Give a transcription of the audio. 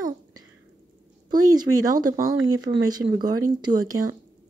Please read all the following information regarding to account.